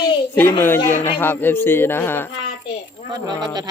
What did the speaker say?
ฝีมือจริงนะครับ FC นะฮะ เราก็จะ